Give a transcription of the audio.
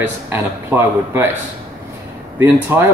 And a plywood base. The entire